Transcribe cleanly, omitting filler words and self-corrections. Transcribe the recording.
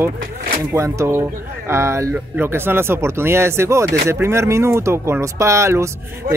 En cuanto a lo que son las oportunidades de gol, desde el primer minuto con los palos,